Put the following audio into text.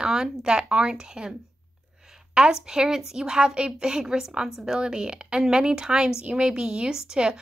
on that aren't him. As parents, you have a big responsibility, and many times you may be used to